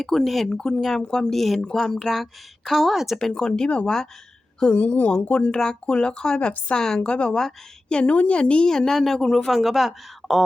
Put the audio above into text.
คุณเห็นคุณงามความดีเห็นความรัก เขาอาจจะเป็นคนที่แบบว่า หึงหวงคุณรักคุณแล้วคอยแบบสั่งคอยแบบว่า อย่านู่นอย่านี่อย่านั่นนะคุณผู้ฟังก็แบบอ๋อ